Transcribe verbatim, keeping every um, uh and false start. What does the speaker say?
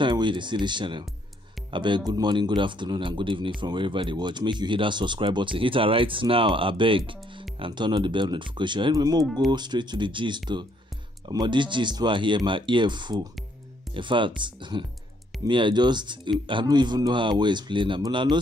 Time wey you dey see this channel, abeg, good morning, good afternoon, and good evening from wherever they watch. Make you hit that subscribe button, hit it right now, abeg, and turn on the bell notification. And we more go straight to the gist though. Um, this gist wey I hear, my ear full. In fact, me, I just, I don't even know how I will explain am. But I know.